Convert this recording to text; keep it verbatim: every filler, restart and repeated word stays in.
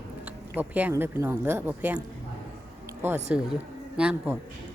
บ่แพงเด้อพี่น้องเด้อบ่แพง พ่อซื้ออยู่งามโพด